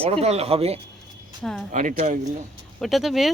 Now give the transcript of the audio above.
বড়টা হবে। হ্যাঁ। আর এটা এগুলো। ওটা তো বেশ।